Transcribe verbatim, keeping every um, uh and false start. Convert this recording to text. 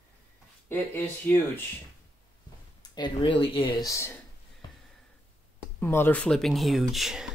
It is huge. It really is. Mother flipping huge.